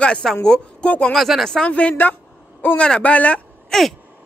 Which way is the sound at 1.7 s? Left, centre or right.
Left.